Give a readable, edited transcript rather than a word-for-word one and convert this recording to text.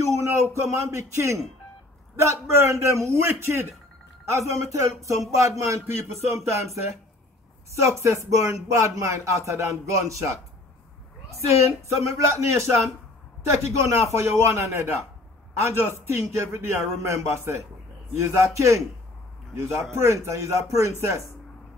You now come and be king. Dat burn dem wicked. As when mi tell some bad mind people sometimes seh, success burn bad mind hotter than gunshot. Seen? So mi Black Nation, tek yuh gun off a yuh one another and just think every day and remember seh, you's a king, you's a prince, and you's a princess.